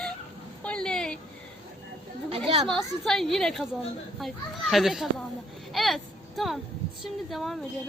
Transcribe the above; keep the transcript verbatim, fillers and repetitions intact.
Oley. Bugün Esma Sultan yine kazandı. Hayır, Hadi. yine kazandı. Evet, tamam. Şimdi devam edelim.